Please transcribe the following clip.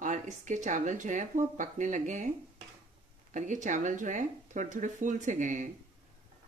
और इसके चावल जो है वो पकने लगे हैं और ये चावल जो है थोड़े थोड़े फूल से गए हैं।